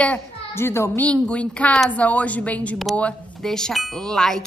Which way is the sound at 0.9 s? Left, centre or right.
Centre.